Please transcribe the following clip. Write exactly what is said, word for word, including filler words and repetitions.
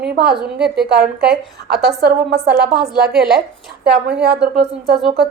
मी भाजून घेते, कारण काय आता सर्व मसाला भाजला गेलाय, त्यामुळे हे अद्रक लसूणचा जो.